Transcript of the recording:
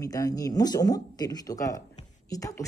みたいに、もし思ってる人がいたと。